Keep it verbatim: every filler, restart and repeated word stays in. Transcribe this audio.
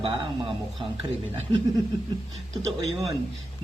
Ba ang mga mukhang kriminal? Totoo yun.